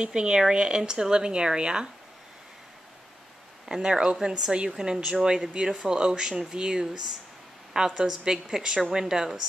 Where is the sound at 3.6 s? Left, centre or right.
Centre.